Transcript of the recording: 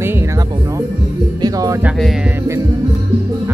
นี่นะครับผมเนาะ นี่ก็จะแห่เป็น